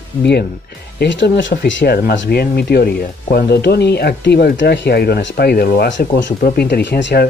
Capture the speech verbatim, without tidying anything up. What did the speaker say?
Bien, esto no es oficial, más bien mi teoría. Cuando Tony activa el traje Iron Spider, lo hace con su propia inteligencia.